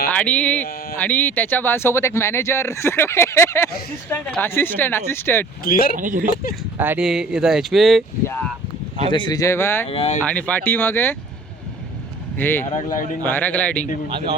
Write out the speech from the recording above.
आणि त्याच्या सोबत एक manager, assistant. Clear. आणि इथं HP, इथं श्रीजय भाई आणि पाठीमागे हे पॅराग्लायडिंग.